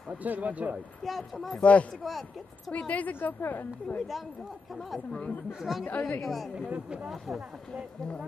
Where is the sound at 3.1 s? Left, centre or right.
Left.